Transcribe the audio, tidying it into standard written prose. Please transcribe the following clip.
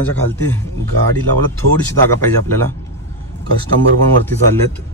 खालती गाडी लावायला थोडीशी जागा पाहिजे आपल्याला. कस्टमर पण वरती चाललेत.